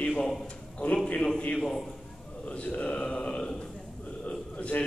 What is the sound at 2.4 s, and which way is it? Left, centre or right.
A man's voice, left.